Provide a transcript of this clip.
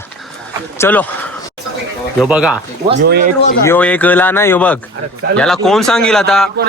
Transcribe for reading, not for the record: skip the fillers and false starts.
चलो. यो बघा, यो एक ला ना, यो बघ, याला कोण सांगेल आता.